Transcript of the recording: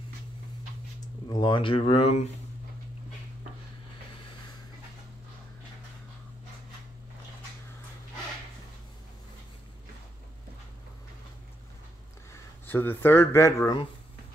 The laundry room. So the third bedroom.